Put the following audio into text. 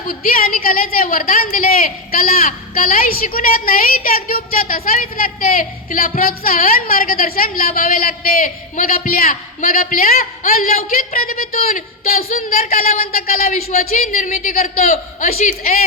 बुद्धी आणि कलेचे वरदान दिले. कलाही शिकून येत नाही, ते अगदी उपजात असावीच लागते. तिला प्रोत्साहन, मार्गदर्शन लाभावे लागते. मग आपल्या अलौकिक प्रतिभेतून तो सुंदर कलावंत कला विश्वाची निर्मिती करतो. अशीच एक.